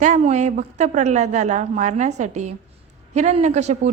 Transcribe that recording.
त्यामुळे भक्त प्रल्हादाला मारण्यासाठी हिरण्यकश्यपू.